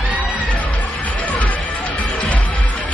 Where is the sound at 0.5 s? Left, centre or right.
Left.